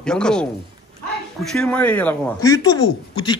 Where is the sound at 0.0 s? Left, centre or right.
Centre.